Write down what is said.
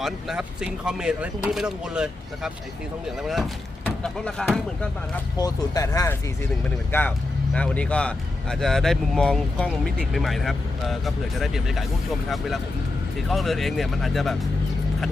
นะครับซีลคอมเมดอะไรพวกนี้ไม่ต้องกังวลเลยนะครับไอซีลทองเหลืองอะไรพวกนั้นกับรถราคา 59,000 บาทครับโทร 085441 1 9นะวันนี้ก็อาจจะได้มุมมองกล้องมิติใหม่ๆนะครับก็เผื่อจะได้เปลี่ยนบรรยากาศผู้ชมนะครับเวลาผมถือกล้องเดินเองเนี่ยมันอาจจะแบบ